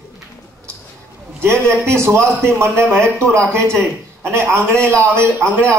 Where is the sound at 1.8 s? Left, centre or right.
Right.